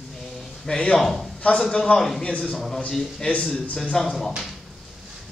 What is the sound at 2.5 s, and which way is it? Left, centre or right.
Speech, centre.